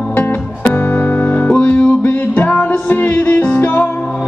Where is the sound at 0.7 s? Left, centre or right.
Left.